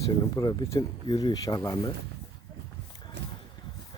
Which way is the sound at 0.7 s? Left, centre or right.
Left.